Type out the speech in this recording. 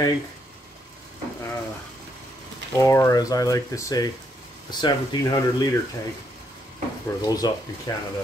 Tank, or as I like to say, a 1700 liter tank for those up in Canada.